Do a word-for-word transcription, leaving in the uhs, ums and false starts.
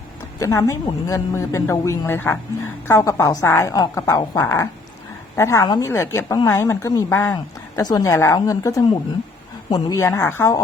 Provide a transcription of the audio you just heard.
จนทำให้หมุนเงินมือเป็นระวิงเลยค่ะ เข้ากระเป๋าซ้ายออกกระเป๋าขวา แต่ถามว่ามีเหลือเก็บบ้างไหมมันก็มีบ้าง แต่ส่วนใหญ่แล้วเงินก็จะหมุนหมุนเวียนค่ะ เข้า